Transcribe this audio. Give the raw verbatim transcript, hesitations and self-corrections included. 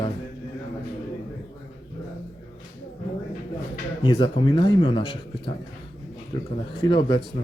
Nie zapominajmy o naszych pytaniach, tylko na chwilę obecną.